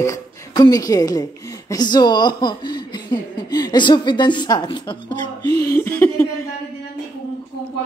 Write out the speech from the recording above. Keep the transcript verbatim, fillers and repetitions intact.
Con Michele, il suo, il suo fidanzato. Oh, se deve andare dell'amico con, con.